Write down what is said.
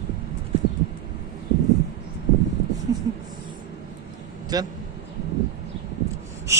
चल।